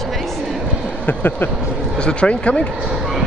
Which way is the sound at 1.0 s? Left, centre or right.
Left.